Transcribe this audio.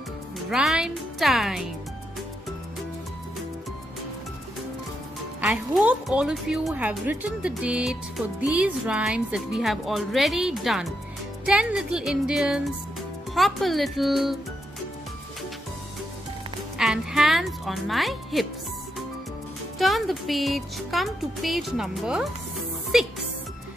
Rhyme time. I hope all of you have written the date for these rhymes that we have already done. 10 Little Indians, Hop a Little, and Hands on My Hips. Turn the page, come to page number 6.